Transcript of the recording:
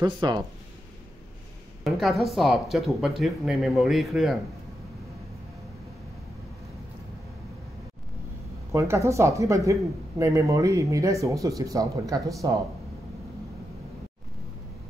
ทดสอบ ผลการทดสอบจะถูกบันทึกใน memory เครื่อง ผลการทดสอบที่บันทึกใน memory มีได้สูงสุด 12 ผลการทดสอบ